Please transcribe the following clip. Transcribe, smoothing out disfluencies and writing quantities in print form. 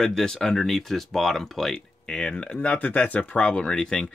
This underneath this bottom plate, and not that that's a problem or anything.